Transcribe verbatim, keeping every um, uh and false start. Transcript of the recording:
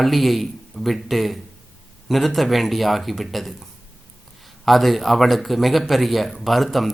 பள்ளியை விட்டு நிறுத்த வேண்டியாகிவிட்டது. அது அவளுக்கு மிகப்பெரிய வருத்தம்.